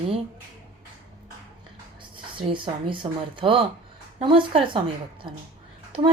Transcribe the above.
श्री स्वामी समर्थ. नमस्कार स्वामी भक्तांनो. तुम्हाला.